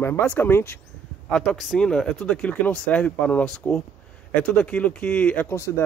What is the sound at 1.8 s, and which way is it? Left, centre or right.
Speech, centre.